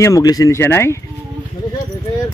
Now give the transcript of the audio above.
Niyo mo lisensya, nay?